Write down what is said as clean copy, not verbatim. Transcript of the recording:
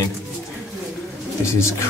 This is